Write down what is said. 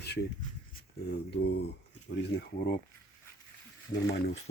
До різних хвороб, нормально.